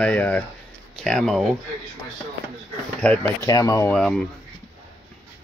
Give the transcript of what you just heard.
My camo. I tied my camo.